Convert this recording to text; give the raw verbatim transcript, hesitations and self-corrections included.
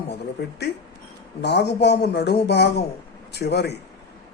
మొదలుపెట్టి నాగుపాము నడుము భాగం చివరి.